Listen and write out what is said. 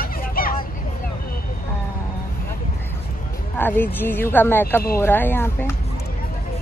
अभी जीजू का मेकअप हो रहा है यहाँ पे।